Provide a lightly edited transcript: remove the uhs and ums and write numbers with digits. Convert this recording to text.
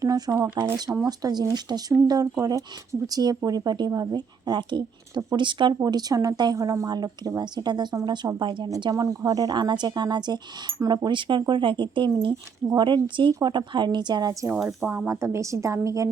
সহকারে সমস্ত জিনিসটা সুন্দর করে গুছিয়ে পরিপাটিভাবে রাখি। তো পরিষ্কার পরিচ্ছন্নতাই হলো মা লক্ষ্মীর বাস, সেটা তো তোমরা সবাই জানো। যেমন ঘরের আনাচে কানাচে আমরা পরিষ্কার করে রাখি, তেমনি ঘরের যেই কটা ফার্নিচার আছে অল্প, আমার তো বেশি দামি।